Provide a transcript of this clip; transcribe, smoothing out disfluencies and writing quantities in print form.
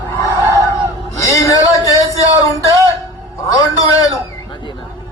ఈ నెల కేసీఆర్ ఉంటే 2000.